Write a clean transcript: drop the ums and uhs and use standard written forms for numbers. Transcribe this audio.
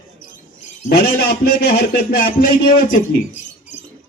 म्हणायला आपले काही हरकत नाही, आपलाही देवच आहे की.